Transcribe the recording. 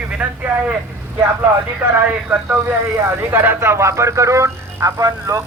विनंती आहे की आपला अधिकार आहे, कर्तव्य आहे, या अधिकाराचा वापर करून आपण लोक.